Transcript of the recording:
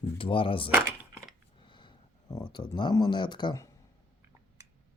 Два рази. От одна монетка.